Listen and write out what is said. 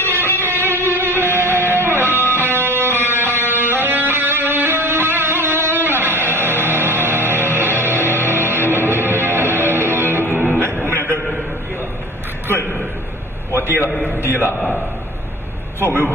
哎，我们两个，对，我低了，低了，所以我没有。